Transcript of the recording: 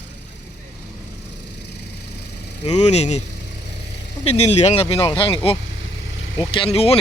เออนี่นี่ มันเป็นดินเหลืองครับพี่น้องทางนี้โอ้ โอ้แกนอยู่